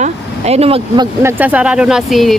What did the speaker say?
Ayun, nagsasarado na si